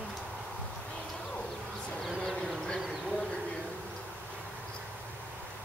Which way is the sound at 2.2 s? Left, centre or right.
Centre.